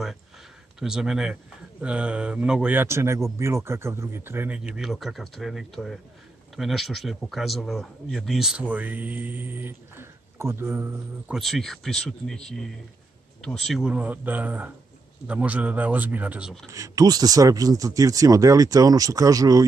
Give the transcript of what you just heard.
To je za mene mnogo jače nego bilo kakav drugi trening i bilo kakav trening. To je nešto što je pokazalo jedinstvo i kod svih prisutnih i to sigurno da može da da ozbiljan rezultat. Tu ste sa reprezentativcima, delite ono što kažu.